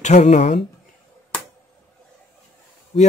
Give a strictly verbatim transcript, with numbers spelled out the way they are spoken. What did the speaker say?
Turn on. We